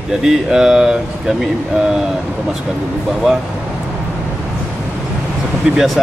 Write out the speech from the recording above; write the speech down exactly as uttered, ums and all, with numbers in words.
Jadi eh, kami eh, informasikan dulu bahwa seperti biasa.